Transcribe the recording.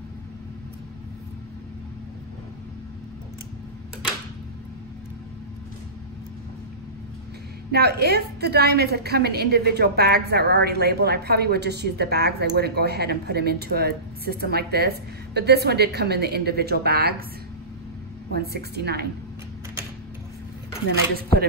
Now, if the diamonds had come in individual bags that were already labeled, I probably would just use the bags. I wouldn't go ahead and put them into a system like this. But this one did come in the individual bags, 169. And then I just put them